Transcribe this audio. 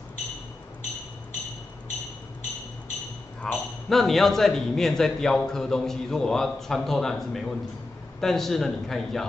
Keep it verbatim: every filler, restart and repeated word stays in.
好，那你要在里面再雕刻东西，如果我要穿透当然是没问题。但是呢，你看一下。